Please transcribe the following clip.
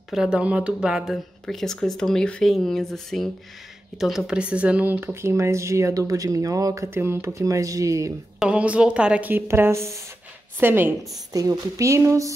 Pra dar uma adubada, porque as coisas estão meio feinhas, assim. Então, tô precisando um pouquinho mais de adubo de minhoca, tem um pouquinho mais de... Então, vamos voltar aqui pras sementes. Tenho pepinos.